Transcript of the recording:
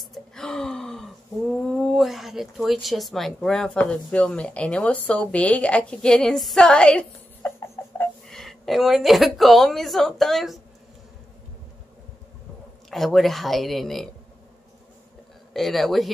Ooh, I had a toy chest my grandfather built me, and it was so big I could get inside. And when they would call me sometimes, I would hide in it. And I would hear.